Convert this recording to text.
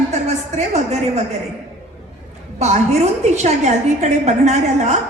अंतर्वस्त्रे वगैरे वगैरे. बाहेरून तिच्या गॅलरीकडे बघणाऱ्याला.